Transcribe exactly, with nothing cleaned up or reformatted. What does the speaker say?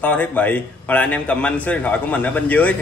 Store thiết bị, hoặc là anh em comment số điện thoại của mình ở bên dưới.